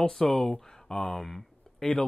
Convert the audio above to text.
Also, Ada.